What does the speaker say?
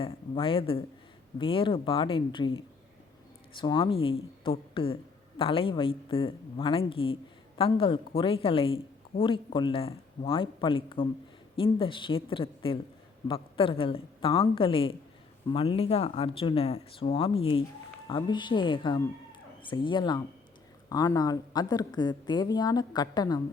வயது வேறுபாடின்றி சுவாமியை தொட்டு தலை வைத்து வணங்கி தங்கள் குறைகளை கூறிக்கொள்ள வாய்ப்பளிக்கும் இந்த க்ஷேத்திரத்தில் பக்தர்கள் தாங்களே மல்லிகார்ஜுன சுவாமியை அபிஷேகம் செய்யலாம். ஆனால் அதற்கு தேவையான கட்டணம்.